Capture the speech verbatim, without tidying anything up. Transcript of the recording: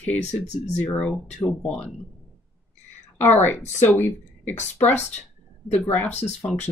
Case, it's zero to one. All right, so we've expressed the graphs as functions.